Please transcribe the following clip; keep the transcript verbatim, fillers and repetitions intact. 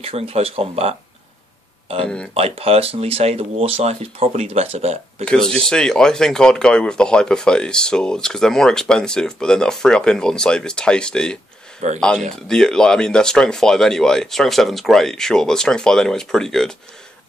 In close combat, um, mm. I'd personally say the War Scythe is probably the better bet. Because, because you see, I think I'd go with the Hyperphase swords, because they're more expensive, but then a free up invuln save is tasty. Very good, and yeah. the like, I mean, they're strength five anyway. Strength seven's great, sure, but strength five anyway is pretty good.